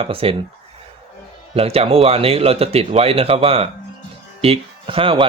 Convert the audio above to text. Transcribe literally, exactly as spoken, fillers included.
เปอร์เซ็นต์ หลังจากเมื่อวานนี้เราจะติดไว้นะครับว่า อีก ห้า วัน